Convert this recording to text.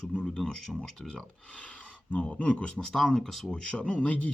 Одну людину ще можете взяти. Ну, от, ну, якогось наставника свого, чи ну, знайдіть.